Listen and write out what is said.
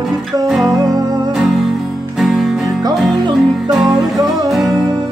Kita, ikaw lang talaga.